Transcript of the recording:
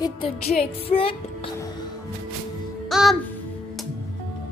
Hit the Jake Fripp.